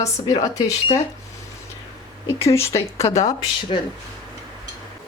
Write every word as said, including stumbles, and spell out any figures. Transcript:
Arası bir ateşte iki üç dakika daha pişirelim.